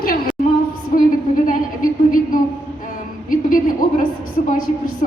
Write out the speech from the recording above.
Мав свою відповідний образ в собачій персоні.